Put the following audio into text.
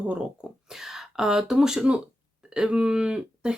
року. Тому що, ну,